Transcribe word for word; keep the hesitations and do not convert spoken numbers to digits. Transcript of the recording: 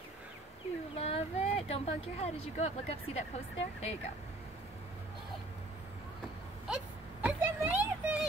You love it. Don't bunk your head as you go up. Look up. See that post there? There you go. It's, it's amazing.